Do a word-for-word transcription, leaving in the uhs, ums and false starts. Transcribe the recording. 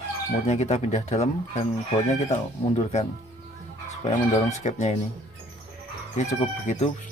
Murnya kita pindah dalam dan bautnya kita mundurkan supaya mendorong skepnya ini. Oke, cukup begitu.